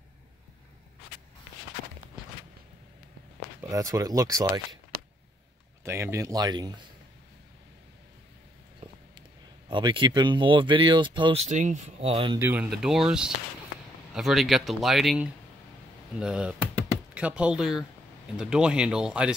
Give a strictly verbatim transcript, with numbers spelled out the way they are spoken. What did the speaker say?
But that's what it looks like with the ambient lighting. I'll be keeping more videos posting on doing the doors. I've already got the lighting and the cup holder and the door handle. I just